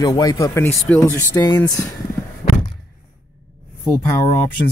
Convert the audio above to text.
To wipe up any spills or stains. Full power options.